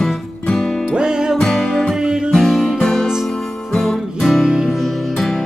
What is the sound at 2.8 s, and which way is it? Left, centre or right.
Music, centre.